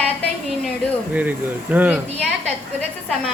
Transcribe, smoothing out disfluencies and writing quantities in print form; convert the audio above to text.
హీనుడు. Very good. తృతీయ తత్పురుష.